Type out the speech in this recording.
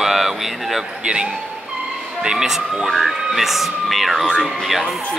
We ended up getting, they mismade our order. We got